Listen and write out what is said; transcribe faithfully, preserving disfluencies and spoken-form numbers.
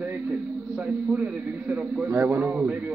Taken. Side-footed it instead of going for power, Uyayibona kuyo. Maybe.